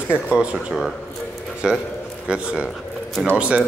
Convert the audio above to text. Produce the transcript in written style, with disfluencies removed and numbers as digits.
Get closer to her. Sit. Good sit. No sit.